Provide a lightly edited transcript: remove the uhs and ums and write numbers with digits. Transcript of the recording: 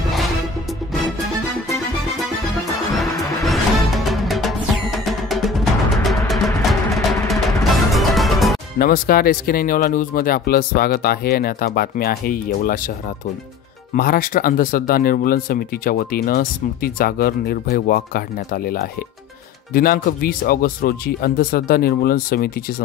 नमस्कार, SK9 Yeola न्यूजमध्ये आपलं स्वागत आहे आणि आता बातमी आहे येवला शहरातून. महाराष्ट्र अंधश्रद्धा निर्मूलन समितीच्या वतीनं स्मृती जागर निर्भय वॉक काढण्यात आलेला आहे. दिनांक 20 ऑगस्ट रोजी अंधश्रद्धा निर्मूलन समितीचे.